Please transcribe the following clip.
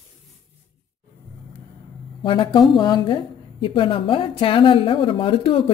வணக்கம், வாங்க. இப்போ நம்ம சேனலில் ஒரு மருத்துவ